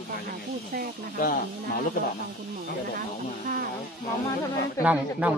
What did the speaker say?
พูดแทรกนะคะ ก็เหมารถกระบะมา คุณหมอนะคะ เหมามา หมอมาทำไม นั่งนั่ง